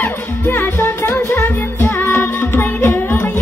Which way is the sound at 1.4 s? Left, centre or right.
Left.